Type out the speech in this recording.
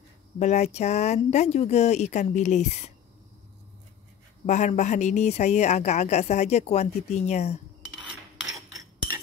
belacan dan juga ikan bilis. Bahan-bahan ini saya agak-agak sahaja kuantitinya.